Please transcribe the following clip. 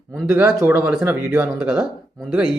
ముందుగా చూడవలసిన వీడియో అని ఉంది కదా, ముందుగా ఈ